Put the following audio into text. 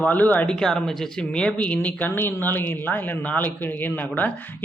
வலு அடிக்க ஆரம்பிச்சிச்சு. மேபி இன்னைக்கு கண்ணு இன்னாலும் ஈனலாம், இல்லை நாளைக்கு ஈனா கூட.